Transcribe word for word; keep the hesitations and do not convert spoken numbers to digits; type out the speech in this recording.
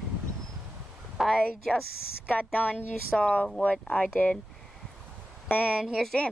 I just got done. You saw what I did. And here's James.